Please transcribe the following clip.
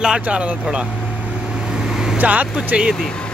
लाल चाह रहा था थोड़ा, चाहत कुछ चाहिए थी।